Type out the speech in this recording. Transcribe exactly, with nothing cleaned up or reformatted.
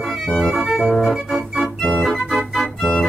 (no speech)